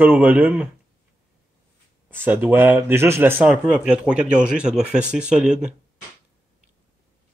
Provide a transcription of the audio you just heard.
Au volume. Ça doit. Déjà, je la sens un peu après 3-4 gorgées, ça doit fesser solide.